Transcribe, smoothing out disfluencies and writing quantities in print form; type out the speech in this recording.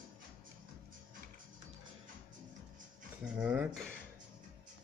Так.